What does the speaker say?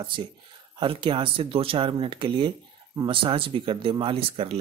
से, हल्के हाथ से 2-4 मिनट के लिए मसाज भी कर दे, मालिश कर ले।